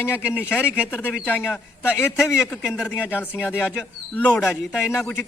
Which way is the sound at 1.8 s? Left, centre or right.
Centre.